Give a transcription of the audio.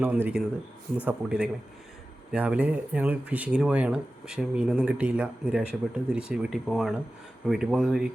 വന്നിരിക്കുന്നത്. ഒന്ന് സപ്പോർട്ട് ചെയ്തേക്കണേ. രാവിലെ ഞങ്ങൾ ഫിഷിങ്ങിന് പോയാണ്, പക്ഷേ മീനൊന്നും കിട്ടിയില്ല. നിരാശപ്പെട്ട് തിരിച്ച് വീട്ടിൽ പോവാണ്. വീട്ടിൽ പോകുന്ന വഴി.